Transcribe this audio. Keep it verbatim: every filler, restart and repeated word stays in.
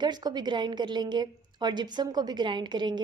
को भी ग्राइंड कर लेंगे और जिप्सम को भी ग्राइंड करेंगे।